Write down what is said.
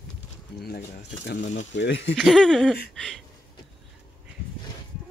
La grabaste cuando no puede.